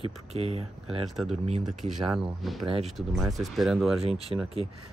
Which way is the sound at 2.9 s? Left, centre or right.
Centre.